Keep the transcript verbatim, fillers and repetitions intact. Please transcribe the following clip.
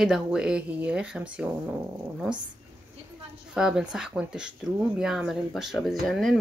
هيدا هو إيه هي خمسة ونص، فبنصحكم تشتروه، بيعمل البشرة بتجنن.